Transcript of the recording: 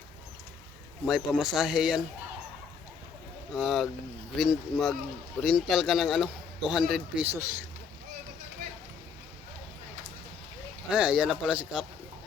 May pamasahe yan. Mag-rental ka ng ano, 200 pesos. Ay, ayan na pala si Kap.